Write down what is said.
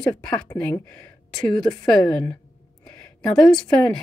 Of patterning to the fern. Now those fern